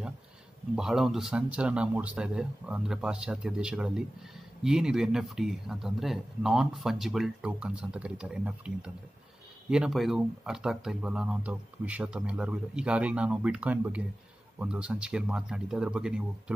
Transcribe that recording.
ಬಹಳ ಒಂದು ಸಂಚಲನ ಮೂಡಿಸ್ತಾ ಇದೆ ಅಂದರೆ ಪಾಶ್ಚಾತ್ಯ ದೇಶಗಳಲ್ಲಿ. ಏನಿದು NFT ಅಂತಂದರೆ ನಾನ್ ಫಂಜಿಬಲ್ ಟೋಕನ್ಸ್ ಅಂತ ಕರೀತಾರೆ. NFT ಅಂತಂದರೆ ಏನಪ್ಪ ಇದು, ಅರ್ಥ ಆಗ್ತಾ ಇಲ್ವಲ್ಲ ಅನ್ನೋಂಥ ವಿಷಯ ತಮ್ಮೆಲ್ಲರಿಗೂ ಇದೆ. ಈಗಾಗಲೇ ನಾನು ಬಿಟ್ಕಾಯಿನ್ ಬಗ್ಗೆ ಒಂದು ಸಂಚಿಕೆಯಲ್ಲಿ ಮಾತನಾಡಿದ್ದೆ, ಅದರ ಬಗ್ಗೆ ನೀವು.